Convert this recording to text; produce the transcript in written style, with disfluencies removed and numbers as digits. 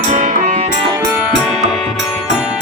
(no speech)